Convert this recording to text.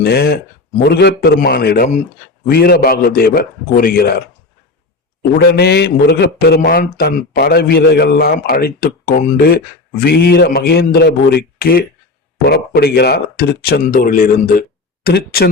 முருகப்பெருமானிடம் வீரபாகுதேவர் கூறுகிறார். உடனே முருகப்பெருமான் தன் படவீரர்களெல்லாம் அழைத்து கொண்டு வீர மகேந்திரபுரிக்கு புறப்படுகிறார் திருச்செந்தூரிலிருந்து.